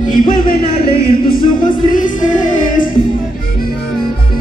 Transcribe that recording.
Y vuelven a reír tus ojos tristes.